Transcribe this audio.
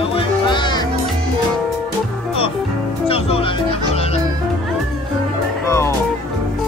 哦，教授来了，教授来了。哦。